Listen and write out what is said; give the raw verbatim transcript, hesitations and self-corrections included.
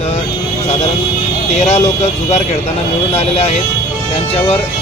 साधारण तेरा लोक जुगार खेळताना मिळून आलेले आहेत. त्यांच्यावर.